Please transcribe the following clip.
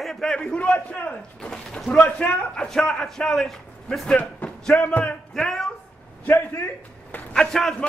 Here, baby. Who do I challenge? Who do I challenge? I challenge Mr. Jeremiah Daniels, JD. I challenge my